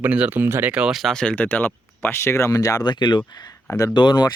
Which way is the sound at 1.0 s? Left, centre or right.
Centre.